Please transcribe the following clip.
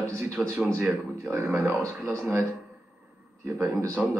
Die Situation sehr gut. Die allgemeine Ausgelassenheit, die ja bei ihm besonders.